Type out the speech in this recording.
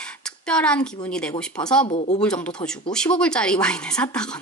특별한 기분이 내고 싶어서 뭐 5불 정도 더 주고 15불짜리 와인을 샀다거나.